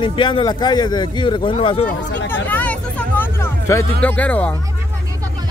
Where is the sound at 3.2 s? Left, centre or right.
Centre.